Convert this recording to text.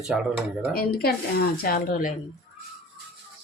చాలా రోజులైంది కదా. ఎందుకంటే చాలా రోజులైంది.